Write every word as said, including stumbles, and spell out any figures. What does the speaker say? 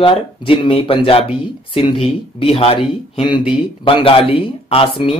जिनमें पंजाबी, सिंधी, बिहारी, हिंदी, बंगाली, आसामी।